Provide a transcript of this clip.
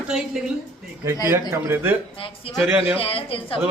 Like ചെയ്യുക, comment. ഇത് ചെറിയ അനിയൻ. അത്.